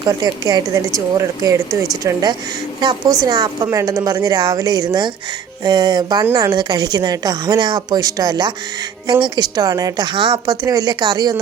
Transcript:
ഒക്കെ ആയിട്ട് തന്നെ ചോറൊക്കെ എടുത്ത് വെച്ചിട്ടുണ്ട്. പിന്നെ അപ്പൂസിന് ആ അപ്പം വേണ്ടെന്ന് പറഞ്ഞ് രാവിലെ ഇരുന്ന് ബണ്ണാണ് കഴിക്കുന്നത് കേട്ടോ. അവന് ആ അപ്പം ഇഷ്ടമല്ല, ഞങ്ങൾക്ക് ഇഷ്ടമാണ് കേട്ടോ. ആ അപ്പത്തിന് വലിയ കറിയൊന്നും.